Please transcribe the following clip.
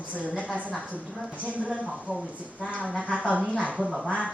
เสริมและการสนับสนุนธุรกิจเช่นเรื่องของโควิด -19 นะคะ ตอนนี้หลายคนบอกว่า